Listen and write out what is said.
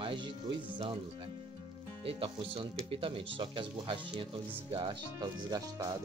Mais de 2 anos, né? E tá funcionando perfeitamente, só que as borrachinhas estão desgastadas.